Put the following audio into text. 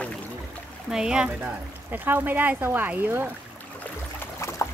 ไหนอะ ไม่ได้ แต่เข้าไม่ได้สวายเยอะ